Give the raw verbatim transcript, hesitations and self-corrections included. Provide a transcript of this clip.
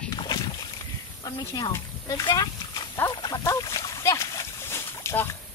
បាត់មិនឈ្នះទៅផ្ទះទៅបាត់ទៅផ្ទះតោះ។